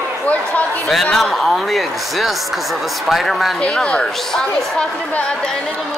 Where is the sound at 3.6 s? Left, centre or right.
Centre.